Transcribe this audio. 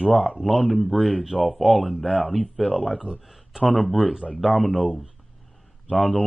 Dropped. London Bridge all falling down. He fell like a ton of bricks, like dominoes. Jon Jones.